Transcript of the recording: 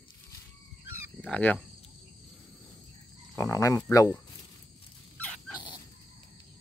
Đã ghê không? Con nào nói mập lù.